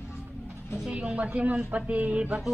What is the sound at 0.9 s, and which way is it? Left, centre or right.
Speech, centre.